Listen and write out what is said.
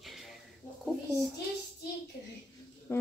Ку-ку. Везде стикеры.